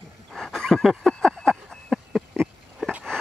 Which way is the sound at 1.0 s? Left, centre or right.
Centre.